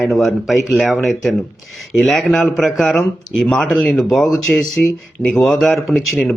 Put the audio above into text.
ఆయన వారిని పైకి లేవనెత్తాను. ఈ లేఖనాల ప్రకారం ఈ మాటలు నిన్ను బాగు చేసి నీకు ఓదార్పునిచ్చి నిన్ను.